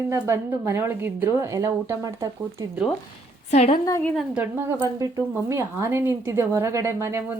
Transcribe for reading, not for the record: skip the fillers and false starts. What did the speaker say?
ಬಂದು ಮನೆಯೊಳಗಿದ್ರು, ಎಲ್ಲ ಊಟ ಮಾಡ್ತಾ ಕೂತಿದ್ರು. ಸಡನ್ನಾಗಿ ನನ್ನ ದೊಡ್ಡ ಮಗ ಬಂದ್ಬಿಟ್ಟು, ಮಮ್ಮಿ ಆನೆ ನಿಂತಿದೆ ಹೊರಗಡೆ ಮನೆ ಮುಂದೆ.